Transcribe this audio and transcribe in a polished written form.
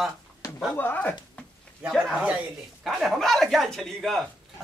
बौआ या भैया एले। काले हमरा लग गेल छली ग।